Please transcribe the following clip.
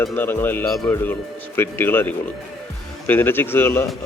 ഇറങ്ങുന്ന എല്ലാ ബേഡുകളും സ്പ്ലിറ്റുകളായിരിക്കുള്ളൂ. അപ്പോൾ ഇതിന്റെ ചിക്സുകളുടെ